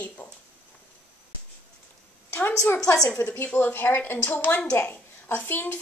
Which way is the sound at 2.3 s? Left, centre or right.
Left.